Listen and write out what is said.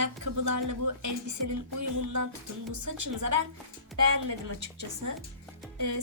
Ayakkabılarla bu elbisenin uyumundan tutun, bu saçınıza ben beğenmedim açıkçası.